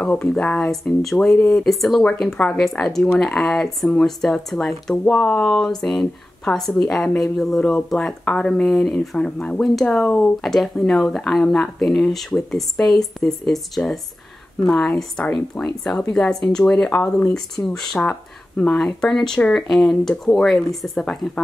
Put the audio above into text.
I hope you guys enjoyed it. It's still a work in progress. I do want to add some more stuff to like the walls and possibly add maybe a little black ottoman in front of my window. I definitely know that I am not finished with this space. This is just my starting point. So I hope you guys enjoyed it. All the links to shop my furniture and decor, at least the stuff I can find.